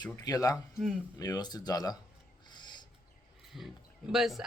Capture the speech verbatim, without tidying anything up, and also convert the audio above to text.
Shoot केला, व्यवस्थित झाला. बस.